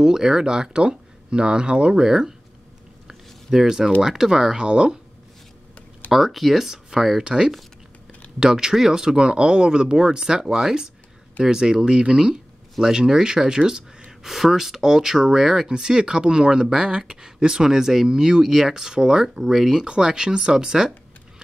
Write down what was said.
Aerodactyl, non-holo rare. There's an Electivire holo. Arceus, fire type. Dugtrio, so going all over the board set-wise. There's a Leavanny, Legendary Treasures. First ultra rare, I can see a couple more in the back. This one is a Mew EX Full Art Radiant Collection subset.